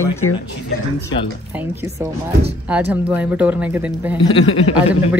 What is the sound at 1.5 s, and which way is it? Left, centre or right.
A woman's voice, centre.